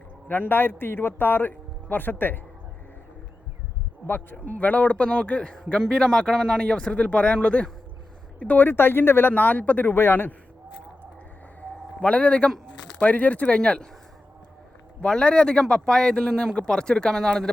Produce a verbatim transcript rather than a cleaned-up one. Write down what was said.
രണ്ടായിരത്തി ഇരുപത്താറ് വർഷത്തെ ഭക്ഷ വിളവെടുപ്പ് നമുക്ക് ഗംഭീരമാക്കണമെന്നാണ് ഈ അവസരത്തിൽ പറയാനുള്ളത്. ഇത് ഒരു തൈയിന്റെ വില നാൽപ്പത് രൂപയാണ്. വളരെയധികം പരിചരിച്ചു കഴിഞ്ഞാൽ വളരെയധികം പപ്പായ ഇതിൽ നിന്ന് നമുക്ക് പറിച്ചെടുക്കാമെന്നാണ് ഇതിന്റെ.